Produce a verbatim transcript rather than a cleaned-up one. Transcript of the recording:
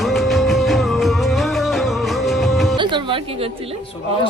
তোর বর কি করছিল?